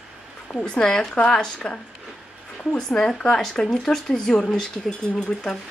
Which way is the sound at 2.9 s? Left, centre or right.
Centre.